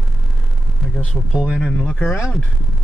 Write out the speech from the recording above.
I guess we'll pull in and look around.